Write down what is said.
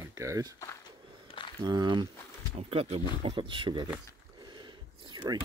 It goes. I've got the sugar. I've got 3.